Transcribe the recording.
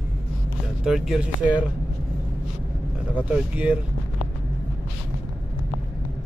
Yan, third gear si sir. Yan, naka third gear.